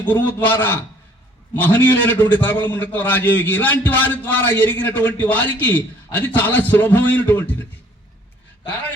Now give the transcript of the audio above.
గురువు ద్వారా మహనీయులైనటువంటి తలపల మునిరత్న రాజయోగి ఇలాంటి వారి ద్వారా ఎరిగినటువంటి వారికి అది చాలా సులభమైనటువంటిది. కారణం.